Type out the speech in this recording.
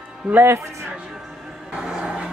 Left.